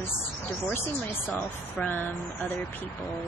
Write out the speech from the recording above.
Divorcing myself from other people.